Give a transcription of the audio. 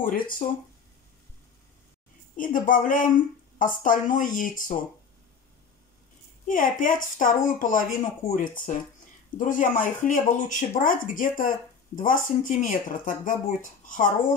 Курицу. И добавляем остальное яйцо. И опять вторую половину курицы. Друзья мои, хлеба лучше брать где-то 2 сантиметра. Тогда будет хороший.